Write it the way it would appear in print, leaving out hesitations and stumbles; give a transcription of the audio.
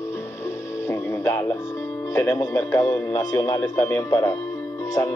Dallas. Tenemos mercados nacionales también para San